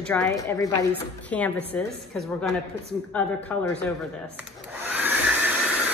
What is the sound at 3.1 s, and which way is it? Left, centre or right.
Speech, centre.